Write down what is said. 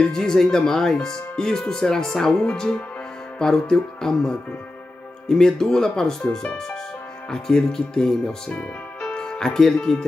Ele diz ainda mais: isto será saúde para o teu âmago e medula para os teus ossos. Aquele que teme ao Senhor, aquele que